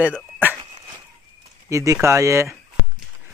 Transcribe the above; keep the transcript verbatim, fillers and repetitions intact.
లేదు, ఇది కాయే.